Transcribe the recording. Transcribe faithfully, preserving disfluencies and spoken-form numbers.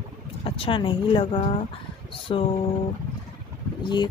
अच्छा नहीं लगा। सो ये।